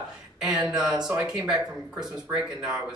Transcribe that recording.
And so I came back from Christmas break, and now I was